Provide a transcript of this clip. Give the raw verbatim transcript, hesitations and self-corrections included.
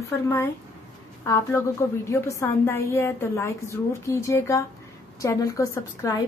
फरमाएं। आप लोगों को वीडियो पसंद आई है तो लाइक ज़रूर कीजिएगा, चैनल को सब्सक्राइब।